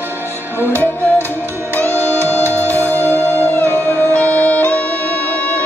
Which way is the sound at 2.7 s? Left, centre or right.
Left.